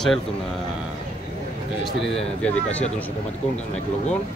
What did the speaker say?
Έλθουν στην διαδικασία των εσωκομματικών εκλογών.